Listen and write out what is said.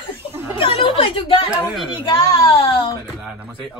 Kau lupa juga nama bini kau. Tak adalah, nama saya.